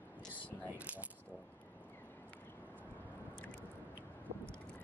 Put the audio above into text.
Snake monster.